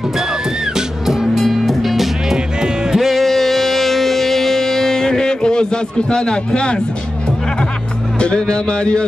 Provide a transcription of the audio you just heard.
Yeah, Osasco tá na casa. Helena Maria.